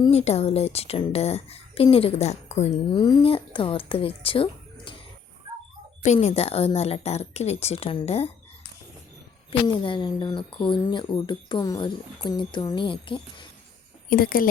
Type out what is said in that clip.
Towel വെച്ചിട്ടുണ്ട്. പിന്നെ ഒരു ഇതാ കുഞ്ഞ് തോർത്ത് വെച്ചു. പിന്നെ ഇതാ ഒരു നല്ല ടർക്കി വെച്ചിട്ടുണ്ട്. പിന്നെ ഇതാ രണ്ട് മൂന്ന് കുഞ്ഞ് ഉടുപ്പും ഒരു കുഞ്ഞു തുണിയൊക്കെ. ഇതൊക്കെ.